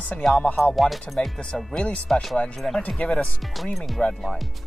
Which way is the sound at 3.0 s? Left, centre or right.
Left.